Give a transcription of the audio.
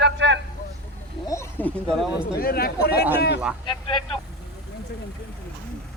যাচ্ছেন। একটু একটু।